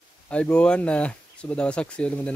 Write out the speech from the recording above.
ආයුබෝවන්, සුබ දවසක් සියලුම දෙනාට.